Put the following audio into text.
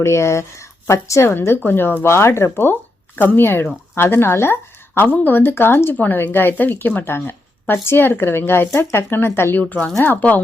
பச்சை வந்து கொஞ்சம் வாடுறப்போ கம்மியாயிடும். அதனால அவங்க வந்து காஞ்சி போன வெங்காயத்தை விற்க மாட்டாங்க. பச்சையாக இருக்கிற வெங்காயத்தை டக்குன்னு தள்ளி விட்ருவாங்க. அப்போ.